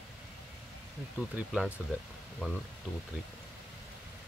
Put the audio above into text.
And 2-3 plants are there. 1, 2, 3.